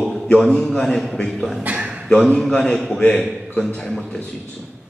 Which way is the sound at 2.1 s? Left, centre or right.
Centre.